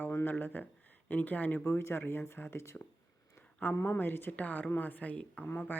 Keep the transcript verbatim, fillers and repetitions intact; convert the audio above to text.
എന്നുള്ളത് എനിക്ക് അനുഭവിച്ചറിയാൻ സാധിച്ചു. അമ്മ മരിച്ചിട്ട് ആറുമാസമായി. അമ്മ.